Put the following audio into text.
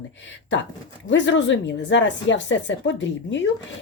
Так, ви зрозуміли, зараз я все це подрібнюю.